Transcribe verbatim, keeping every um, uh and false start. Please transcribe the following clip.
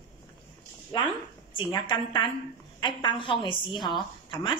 人真正简单，爱放风的时候，头仔。